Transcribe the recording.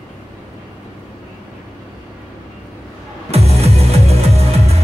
(no speech)